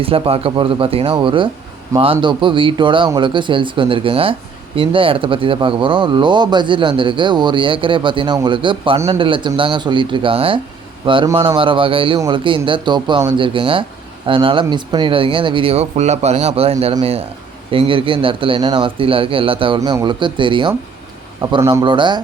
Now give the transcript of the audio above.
பார்க்க போகிறது பார்த்தீங்கன்னா ஒரு மாந்தோப்பு வீட்டோட உங்களுக்கு சேல்ஸ்க்கு வந்திருக்குங்க. இந்த இடத்த பற்றி தான் பார்க்க போகிறோம். லோ பட்ஜெட்டில் வந்திருக்கு. ஒரு ஏக்கரே பார்த்தீங்கன்னா உங்களுக்கு 12 லட்சம் தாங்க சொல்லிகிட்டு இருக்காங்க. வருமானம் வர வகையிலையும் உங்களுக்கு இந்த தோப்பு அமைஞ்சிருக்குங்க. அதனால் மிஸ் பண்ணிடாதீங்க. இந்த வீடியோவை ஃபுல்லாக பாருங்கள். அப்போ தான் இந்த இடம் எங்கே இருக்குது, இந்த இடத்துல என்னென்ன வசதியெலாம் இருக்குது, எல்லா தகவலுமே உங்களுக்கு தெரியும். அப்புறம் நம்மளோட